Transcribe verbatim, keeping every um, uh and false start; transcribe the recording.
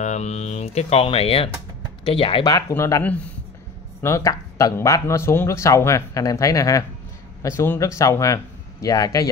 Cái con này á, cái dải bass của nó đánh, nó cắt tầng bass nó xuống rất sâu ha, anh em thấy nè ha, nó xuống rất sâu ha. Và cái.